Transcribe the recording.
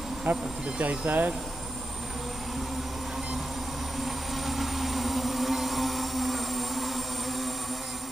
Hop, un petit atterrissage.